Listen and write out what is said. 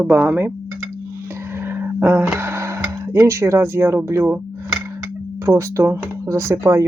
Зубами. Інший раз я роблю, просто засипаю.